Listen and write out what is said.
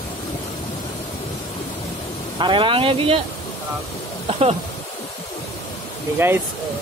Harerang ya gini. Oke guys.